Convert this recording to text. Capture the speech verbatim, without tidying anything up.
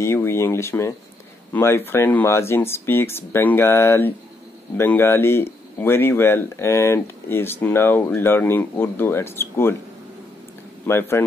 दी हुई English में। My friend Majin speaks Bengal Bengali very well and is now learning Urdu at school. My friend.